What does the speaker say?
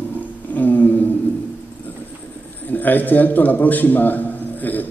A este acto la próxima.